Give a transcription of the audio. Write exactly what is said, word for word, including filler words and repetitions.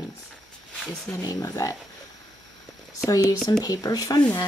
Is the name of it. So I used some papers from this.